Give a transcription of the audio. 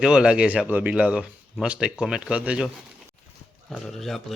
કેવો લાગે છે આપણો બિલાડો? મસ્ત એક કોમેન્ટ કરી દેજો. હાલો, રજા આપણો.